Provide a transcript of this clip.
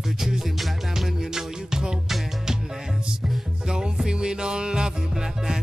For choosing Black Diamond, you know you cope less. Don't think we don't love you, Black Diamond.